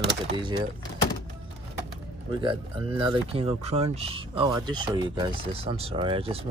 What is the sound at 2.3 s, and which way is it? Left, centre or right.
Speech, centre.